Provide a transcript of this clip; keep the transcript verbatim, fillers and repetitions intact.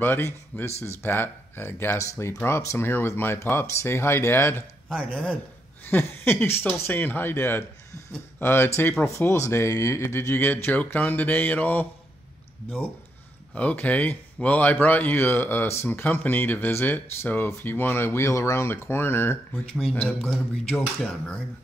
Everybody. This is Pat at Ghastly Props. I'm here with my pops. Say hi, Dad. Hi, Dad. He's still saying hi, Dad. Uh, it's April Fool's Day. Did you get joked on today at all? Nope. Okay. Well, I brought you uh, uh, some company to visit, so if you want to wheel around the corner. Which means I'm going to be joked on, right?